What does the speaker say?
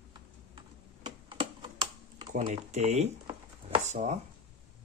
Conectei, olha só.